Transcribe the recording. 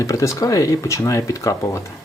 Притискає і починає підкапувати.